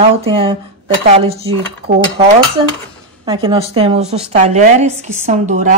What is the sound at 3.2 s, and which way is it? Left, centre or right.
A woman's voice, centre.